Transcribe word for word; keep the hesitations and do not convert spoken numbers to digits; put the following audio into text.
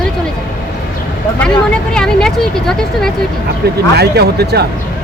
চলে যাই। আমি মনে করি আমি ম্যাচুরিটি, যথেষ্ট ম্যাচুরিটি। আপনি কি নায়িকা হতে চান?